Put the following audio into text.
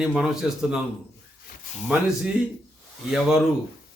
మనం చేస్తున్నాము. మనిషి ఎవరు?